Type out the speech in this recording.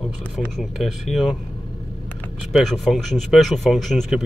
Obviously functional test here. Special functions. Special functions could be